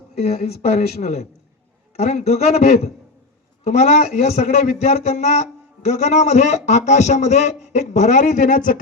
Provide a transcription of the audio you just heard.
Inspirational आहे, कारण गगनभेद तुम्हाला या सगळ्या विद्यार्थ्यांना गगनामध्ये, आकाशामध्ये एक भरारी देण्याचं.